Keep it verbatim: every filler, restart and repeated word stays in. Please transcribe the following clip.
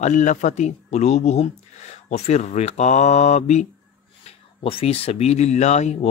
मुअल्लफ़ति क़ुलूबुहुम व फ़िर रिक़ाबि व फ़ी सबीलिल्लाहि।